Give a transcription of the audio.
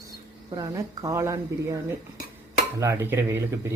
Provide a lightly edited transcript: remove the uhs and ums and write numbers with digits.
சூப்பரான காளான் பிரியாணி. நல்லா அடிக்கிற வெயிலுக்கு.